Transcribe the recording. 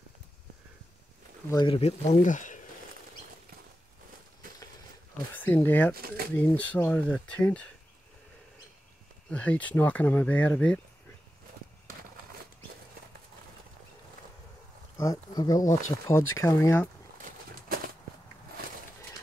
I'll leave it a bit longer. I've thinned out the inside of the tent. The heat's knocking them about a bit. But I've got lots of pods coming up.